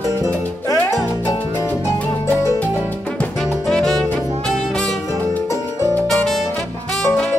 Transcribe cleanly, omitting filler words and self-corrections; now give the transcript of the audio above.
(no speech)